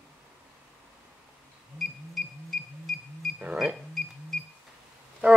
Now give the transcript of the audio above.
All right.